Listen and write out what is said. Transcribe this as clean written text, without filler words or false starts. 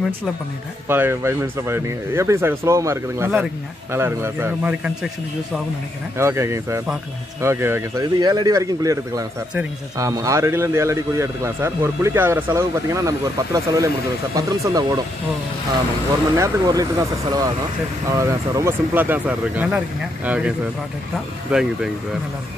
மினிட்ஸில் பண்ணிட்டேன். 5 மினிட்ஸில் பண்ணிட்டீங்க. எப்படி சார் ஸ்லோவாக இருக்குதுங்களா? நல்லா இருக்குங்க. நல்லா இருக்குங்களா சார்? இந்த மாதிரி கன்ஸ்ட்ரக்ஷனுக்கு யூஸ் ஆகும்னு நினைக்கிறேன். ஓகே ஓகேங்க சார். பார்க்கலாம் sir. Okay okay sir. இது 7 அடி வரைக்கும் குழி எடுத்துக்கலாம் சார். சரிங்க சார். ஆமாம், 6 அடியிலேருந்து 7 அடி குழி எடுத்துக்கலாம் சார். ஒரு குழிக்கு ஆகிற செலவு பார்த்தீங்கன்னா நமக்கு ஒரு 10 ரூபா செலவுலேயே முடிஞ்சிடும் சார். 10 நிமிஷம் தான் ஓடும். ஆமாம், ஒரு மணி நேரத்துக்கு 1 லிட்டர் தான் சார் செலவாகும். அவ்வளோதான் சார். ரொம்ப சிம்பிளாக தான் சார் இருக்கும். நல்லா இருக்குங்க. Okay sir. Product தான். Thank you, thank you sir. நல்லா இருக்கு.